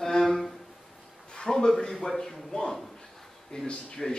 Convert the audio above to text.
Probably what you want in a situation